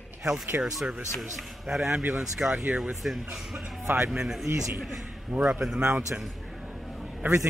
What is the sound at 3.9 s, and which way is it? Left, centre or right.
Speech, right.